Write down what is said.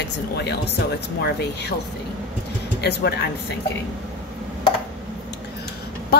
Eggs and oil, so it's more of a healthy, is what I'm thinking.